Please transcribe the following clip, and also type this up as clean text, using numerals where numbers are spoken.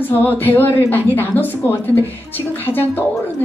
대화를 많이 나눴을 것 같은데 지금 가장 떠오르는.